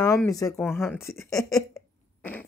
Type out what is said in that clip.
Naomi second hand.